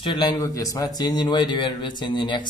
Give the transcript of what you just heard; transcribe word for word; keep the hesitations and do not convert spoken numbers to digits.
Straight लाइनको केसमा change in y divided by change in x.